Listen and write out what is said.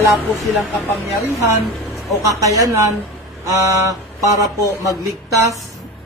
Wala po silang kapangyarihan o kakayanan para po magligtas.